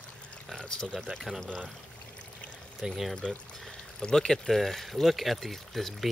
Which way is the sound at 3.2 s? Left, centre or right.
Centre.